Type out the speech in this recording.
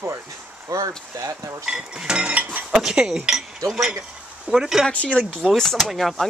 Or that works too. Okay. Don't break it. What if it actually, like, blows something up? I'm